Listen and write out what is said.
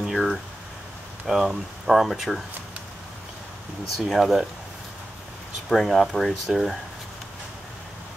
Your armature. You can see how that spring operates there.